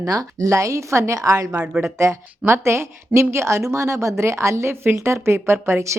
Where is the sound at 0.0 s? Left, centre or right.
Right.